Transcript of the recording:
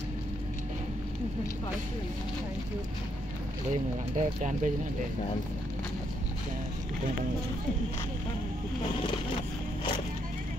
అంటే fan page అంటే.